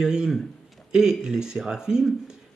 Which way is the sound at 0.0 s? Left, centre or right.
Centre.